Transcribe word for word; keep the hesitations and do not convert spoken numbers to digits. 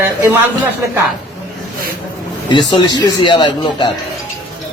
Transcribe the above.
এই মালগুলো আসলে কার? এই যে চল্লিশ পিস ইয়াবা, এগুলো কার?